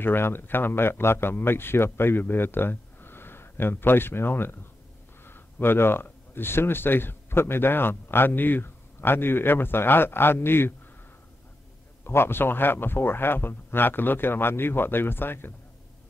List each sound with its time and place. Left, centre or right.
0.0 s speech: left
12.0 s speech: left